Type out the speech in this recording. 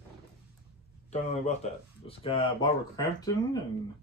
Don't know anything about that. It's got Barbara Crampton and